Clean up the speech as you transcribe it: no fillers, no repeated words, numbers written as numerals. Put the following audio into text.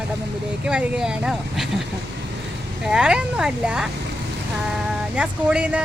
മുമ്പിലേക്ക് വരികയാണ്. വേറെ ഒന്നുമല്ല, ഞാൻ സ്കൂളിൽ നിന്ന്.